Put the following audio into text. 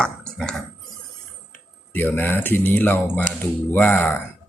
นะครับ เดี๋ยวนะทีนี้เรามาดูว่า